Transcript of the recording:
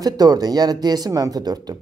4-ün, yəni D-si mənfi 4-dür.